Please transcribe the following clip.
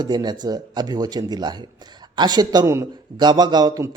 देण्याचं अभिवचन दिलं आहे. असे तरुण गावागावातून.